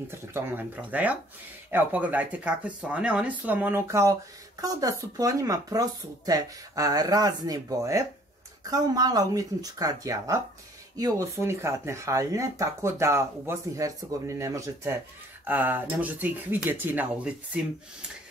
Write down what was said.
Internet online prodaja. Evo, pogledajte kakve su one. One su vam ono kao da su po njima prosute razne boje, kao mala umjetnička djela. I ovo su unikatne haljine, tako da u Bosni i Hercegovini ne možete ih vidjeti na ulici.